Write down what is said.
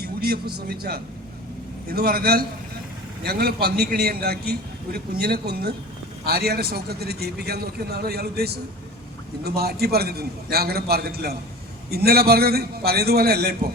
UDF ശ്രമിച്ചാൽ എന്ന് പറഞ്ഞാൽ ഞങ്ങൾ പന്നിക്കിണി ഉണ്ടാക്കി ഒരു കുഞ്ഞിനെ കൊന്ന് ആര്യാടൻ ഷൗക്കത്തിനെ ജയിപ്പിക്കാൻ നോക്കിയെന്നാണ് ഇയാൾ ഉദ്ദേശിച്ചത്. ഇന്ന് മാറ്റി പറഞ്ഞിട്ടുണ്ട്, ഞാൻ അങ്ങനെ പറഞ്ഞിട്ടില്ല. ഇന്നലെ പറഞ്ഞത് പഴയതുപോലെ അല്ല ഇപ്പോ.